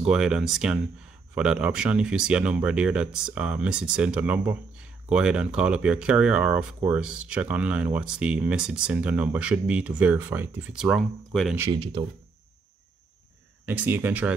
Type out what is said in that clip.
Go ahead and scan for that option. If you see a number there that's a message center number, go ahead and call up your carrier, or of course check online what's the message center number should be to verify it. If it's wrong, go ahead and change it out. Next thing you can try